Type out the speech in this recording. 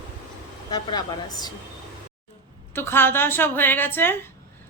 তারপর আবার আসছি। তো খাওয়া দাওয়া সব হয়ে গেছে।